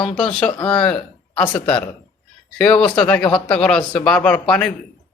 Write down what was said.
সন্তান আছে তার, সেই অবস্থা তাকে হত্যা করা হচ্ছে, বারবার পানির।